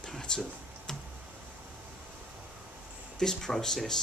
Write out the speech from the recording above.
Pattern. This process